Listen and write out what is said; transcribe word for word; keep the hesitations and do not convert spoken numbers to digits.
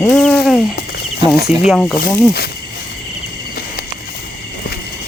เอ้ยหม่องสีเวียงกับบ่มี